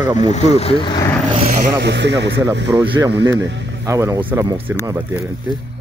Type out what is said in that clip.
Kaka moto oyo mpe aza na bosenga kosala projet ya monene awa na kosala morcellement ya baterrain te.